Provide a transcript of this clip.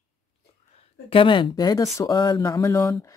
كمان بهيدا السؤال بنعملهم.